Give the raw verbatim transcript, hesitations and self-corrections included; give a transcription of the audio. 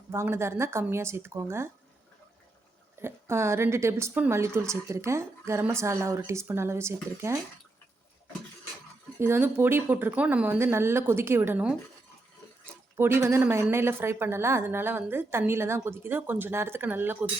வாங்கினதாக இருந்தால் கம்மியாக சேர்த்துக்கோங்க. ரெண்டு டேபிள் ஸ்பூன் மல்லித்தூள் சேர்த்துருக்கேன். கரம் மசாலா ஒரு டீஸ்பூன் அளவு சேர்த்துருக்கேன். இது வந்து பொடி போட்டிருக்கோம். நம்ம வந்து நல்லா கொதிக்க விடணும். பொடி வந்து நம்ம எண்ணெயில் ஃப்ரை பண்ணலை, அதனால வந்து தண்ணியில் தான் கொதிக்குது. கொஞ்சம் நேரத்துக்கு நல்லா கொதிக்க.